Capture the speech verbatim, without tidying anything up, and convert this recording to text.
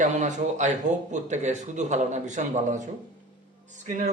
কেমন আছো? I hope প্রত্যেকে শুধু ভালো না, ভীষণ ভালো আছো। স্ক্রিনের।